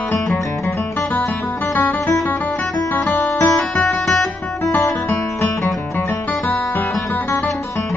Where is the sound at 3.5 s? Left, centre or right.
Centre.